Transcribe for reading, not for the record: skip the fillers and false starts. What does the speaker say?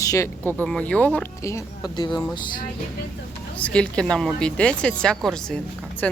Ще купимо йогурт і подивимось, скільки нам обійдеться ця корзинка. Це